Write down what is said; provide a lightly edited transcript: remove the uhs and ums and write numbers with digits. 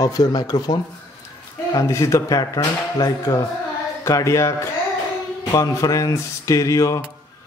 Of your microphone, and this is the pattern like cardiac, conference, stereo.